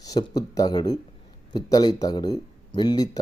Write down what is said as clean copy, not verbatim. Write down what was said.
செப்புத்தகடு, பித்தளை தகடு, வெள்ளி.